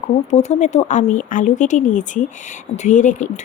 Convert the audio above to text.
প্রথমে তো আমি আলু কেটে নিয়েছি, ধুয়ে।